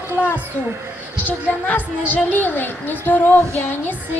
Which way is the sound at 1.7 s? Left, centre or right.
Left.